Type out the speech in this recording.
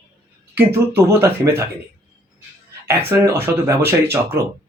কিন্তু তবুও তা থেমে থাকেনি। এক শ্রেণীর অসাধু ব্যবসায়ী চক্র।